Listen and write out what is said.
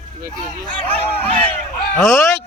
Hoi.